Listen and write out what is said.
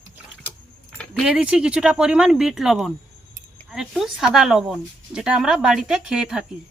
দিয়ে দিচ্ছি কিছুটা পরিমাণ বিট লবণ আর একটু সাদা লবণ, যেটা আমরা বাড়িতে খেয়ে থাকি।